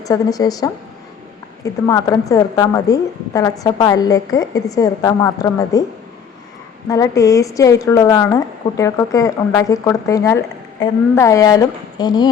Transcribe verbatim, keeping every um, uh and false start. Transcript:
വെച്ചതിന് ശേഷം ഇത് മാത്രം ചേർത്താൽ മതി. തിളച്ച പാലിലേക്ക് ഇത് ചേർത്താൽ മാത്രം മതി. നല്ല ടേസ്റ്റി ആയിട്ടുള്ളതാണ്. കുട്ടികൾക്കൊക്കെ ഉണ്ടാക്കി കൊടുത്തു കഴിഞ്ഞാൽ എന്തായാലും ഇനിയും.